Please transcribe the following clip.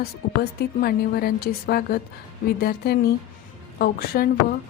उपस्थित मान्यवरांचे स्वागत विद्यार्थ्यांनी औक्षण व.